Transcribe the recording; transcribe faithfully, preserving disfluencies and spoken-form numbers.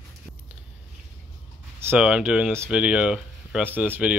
So I'm doing this video, rest of this video.